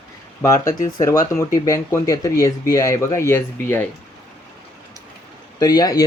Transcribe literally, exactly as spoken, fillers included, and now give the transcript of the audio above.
भारतातील सर्वात मोठी बँक कोणती आहे? तर S B I. बघा, S B I. तर या.